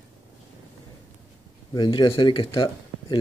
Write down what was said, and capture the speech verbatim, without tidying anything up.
Vendría a ser el que está en